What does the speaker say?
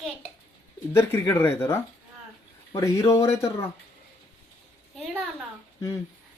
ఇద్దరు క్రికెటర్ అవుతారా? మరి హీరో ఎవరు అవుతారా?